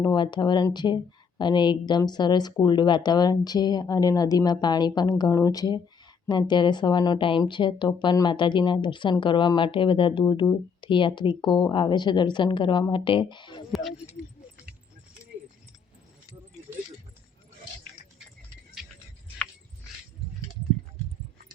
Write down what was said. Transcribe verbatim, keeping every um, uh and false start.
વાતાવરણ છે અને એકદમ સરસ કુલ્ડ વાતાવરણ છે અને નદીમાં પાણી પણ ઘણું છે. અને અત્યારે સવારનો ટાઈમ છે તો પણ માતાજીના દર્શન કરવા માટે બધા દૂર દૂરથી યાત્રિકો આવે છે દર્શન કરવા માટે.